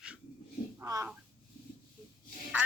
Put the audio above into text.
ও। আর।